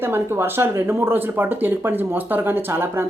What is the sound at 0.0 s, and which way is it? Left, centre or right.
Speech, right.